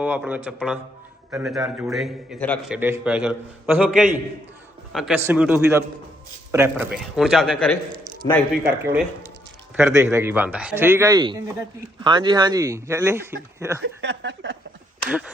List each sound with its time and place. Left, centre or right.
0.0 s a man's voice: centre
13.8 s speech: right